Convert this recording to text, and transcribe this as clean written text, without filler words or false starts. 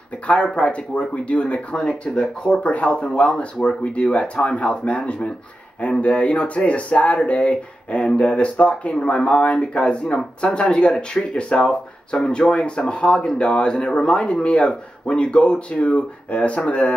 The chiropractic work we do in the clinic to the corporate health and wellness work we do at Time Health Management. And, you know, today's a Saturday, and this thought came to my mind because, you know, sometimes you got to treat yourself. So I'm enjoying some Haagen-Dazs, and it reminded me of when you go to some of the